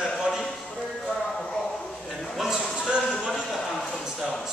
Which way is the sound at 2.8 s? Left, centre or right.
Centre.